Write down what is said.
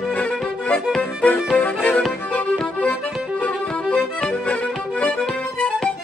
(no speech)